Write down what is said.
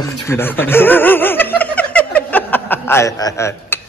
कुछ मिला खाने को। हाय हाय हाय।